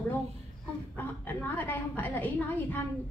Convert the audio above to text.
Luôn. Không, nói ở đây không phải là ý nói gì Thanh.